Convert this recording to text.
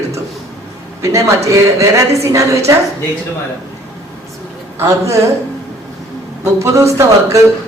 എടുത്തു. പിന്നെ മറ്റേ വേറെ ഏത് സീനാ ചോദിച്ചാ? അത് 30 ദിവസത്തെ വർക്ക്.